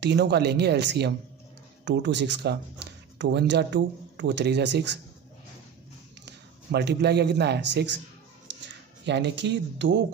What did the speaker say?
तीनों का लेंगे LCM, 2 2 6 का, 2 1 जा 2, 2 3 जा 6, मल्टीप्लाई किया कितना है 6, यानी कि दो।